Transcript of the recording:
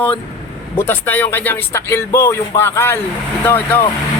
Butas na yung kanyang stock elbow, yung bakal. Ito.